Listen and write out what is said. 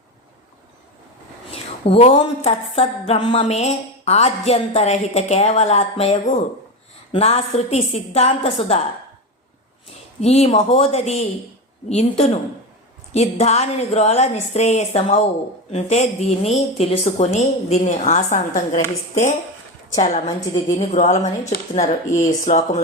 ఓం తత్సద్బ్రహ్మమే ఆద్యంతరహిత కేవలాత్మయగు నా శృతి సిద్ధాంత సుధ ఈ మహోదది ఇంతును ఇద్దానిని గ్రోల నిశ్రేయసమౌ. అంటే దీన్ని తెలుసుకొని దీన్ని ఆశాంతం గ్రహిస్తే చాలా మంచిది. దీన్ని గ్రోలమని చెప్తున్నారు ఈ శ్లోకంలో.